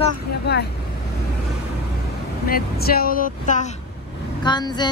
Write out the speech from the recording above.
あ、やばい。めっちゃ踊った。完全。